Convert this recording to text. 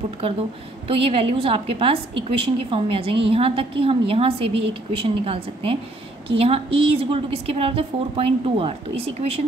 Put कर दो, तो ये वैल्यूज़ आपके पास इक्वेशन की फॉर्म में आ जाएंगी। यहाँ तक कि हम यहाँ से भी एक इक्वेशन निकाल सकते हैं कि यहाँ E is equal to किसके बराबर था, 4.2 R। तो इस इक्वेशन।